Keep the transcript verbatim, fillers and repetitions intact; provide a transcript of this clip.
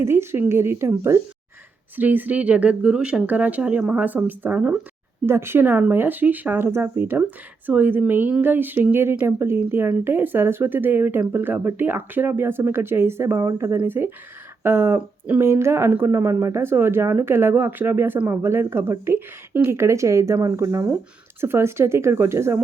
ఇది శృంగేరి టెంపుల్, శ్రీ శ్రీ జగద్గురు శంకరాచార్య మహాసంస్థానం, దక్షిణామ్నాయ శ్రీ శారదాపీఠం. సో ఇది మెయిన్గా ఈ శృంగేరి టెంపుల్ ఏంటి అంటే సరస్వతి దేవి టెంపుల్ కాబట్టి అక్షరాభ్యాసం ఇక్కడ చేయిస్తే బాగుంటుంది అనేసి మెయిన్గా అనుకున్నాం అనమాట. సో జానుకి ఎలాగో అక్షరాభ్యాసం అవ్వలేదు కాబట్టి ఇంక ఇక్కడే చేయిద్దాం అనుకున్నాము. సో ఫస్ట్ అయితే ఇక్కడికి వచ్చేసాము.